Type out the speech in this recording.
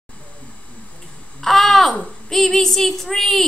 Oh! BBC Three!